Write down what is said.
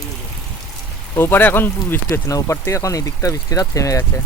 ওপারে এখন বৃষ্টি হচ্ছে না, ওপার থেকে এখন এদিকটা বৃষ্টিটা থেমে গেছে।